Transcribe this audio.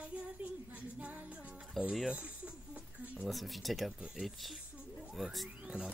Aliyah? Unless if you take out the H, that's pronounced.